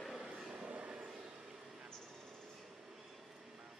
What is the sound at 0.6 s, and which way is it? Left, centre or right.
Train, right.